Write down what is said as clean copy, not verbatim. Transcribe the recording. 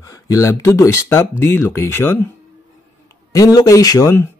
You'll have to do is tap the location. In location,